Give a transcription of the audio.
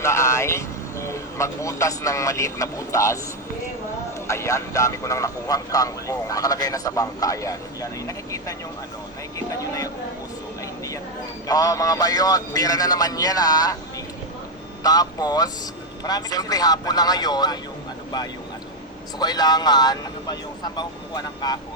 Na ay magbutas ng maliit na butas. Ayan, dami ko nang nakuhang kangkong. Nakalagay na sa bangka, ayan. Yan ay nakikita nyo ano, nakikita nyo na yung usok ay hindi yan vulkan. Oh, mga bayot, pera na naman yan ha. Tapos, siyempre hapon na ngayon. Yung ano ba yung ano? So kailangan Ano ba yung saan ba ako kumukuha ng kahoy?